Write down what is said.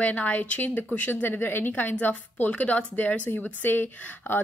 When I change the cushions and if there are any kinds of polka dots there, so he would say